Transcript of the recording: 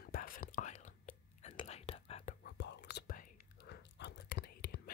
Baffin Island and later at Repulse Bay on the Canadian.